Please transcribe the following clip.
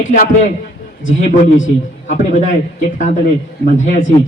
એટલે આપણે જય બોલીએ છીએ. આપણે બધા એક તાંતણે બંધાયા છીએ.